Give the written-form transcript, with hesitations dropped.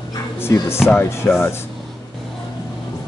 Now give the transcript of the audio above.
See the side shots.